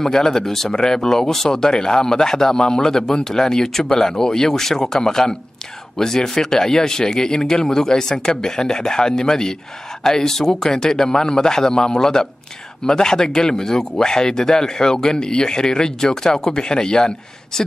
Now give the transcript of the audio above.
Magaalada Dhuusamareeb loogu soo dari lahaa madaxda maamulada Puntland iyo Jubbaland oo iyagu shirku ka maqan. Wasiir Fiqi ayaa sheegay in Galmudug aysan ka bixin dhexdhexaadnimadii ay isugu keentay dhammaan madaxda maamulada. Madaxda Galmudug waxay dadaal xoogan iyo xiriiro joogtaa ku bixinayaan.